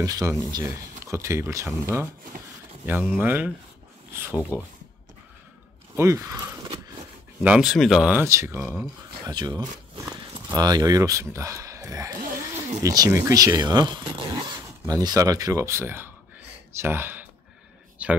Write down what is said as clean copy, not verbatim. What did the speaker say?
램스톤 이제 겉에 입을 잠바, 양말, 속옷. 어휴, 남습니다. 지금 아주 여유롭습니다. 예. 이 짐이 끝이에요. 많이 싸갈 필요가 없어요. 자, 잘.